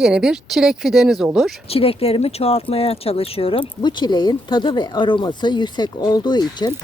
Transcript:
Yeni bir çilek fideniz olur. Çileklerimi çoğaltmaya çalışıyorum. Bu çileğin tadı ve aroması yüksek olduğu için